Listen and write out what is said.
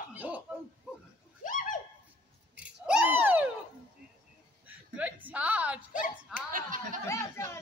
Good touch. Good touch. Well done.